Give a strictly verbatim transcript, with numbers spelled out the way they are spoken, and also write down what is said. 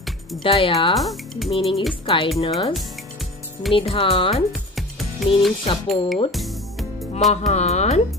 Daya meaning is kindness. Nidhan meaning support. Mahan.